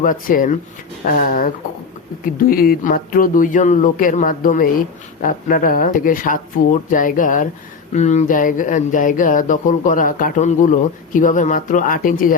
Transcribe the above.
পাচ্ছেন মাত্র দুইজন লোকের মাধ্যমেই আপনারা থেকে 7 ফুট জায়গা দখল করা কার্টুনগুলো কিভাবে মাত্র 8 ইঞ্চি।